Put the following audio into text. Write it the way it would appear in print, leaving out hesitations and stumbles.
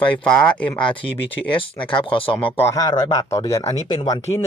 ไฟฟ้า MRT BTS นะครับขสมก500 บาทต่อเดือน อันนี้เป็นวันที่